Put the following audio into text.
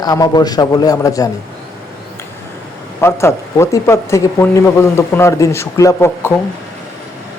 অমাবস্যা বলে আমরা জানি। অর্থাৎ প্রতিপদ থেকে পূর্ণিমা পর্যন্ত 15 দিন শুক্লাপক্ষ।